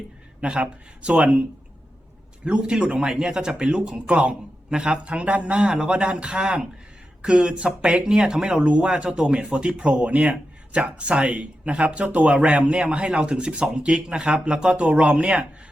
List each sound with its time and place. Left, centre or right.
0.4 s speech: right